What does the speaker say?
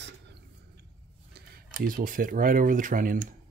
These will fit right over the trunnion.